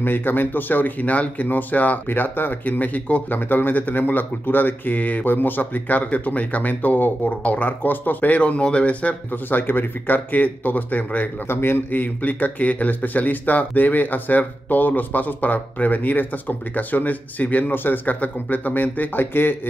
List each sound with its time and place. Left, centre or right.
0.0 s speech: left
8.4 s speech: left
9.3 s speech: left
11.4 s speech: left
17.7 s speech: left